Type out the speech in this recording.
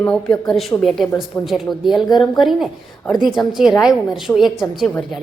એમાં ઉપયોગ કરીશું 2 ટેબલ સ્પૂન જેટલું તેલ ગરમ કરીને અડધી ચમચી રાઈ ઉમેરશું, 1 ચમચી વરિયાળી.